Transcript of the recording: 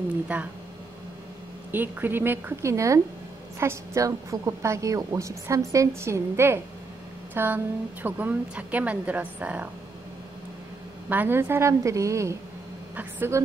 입니다. 이 그림의 크기는 40.9 곱하기 53cm인데 전 조금 작게 만들었어요. 많은 사람들이 박수근.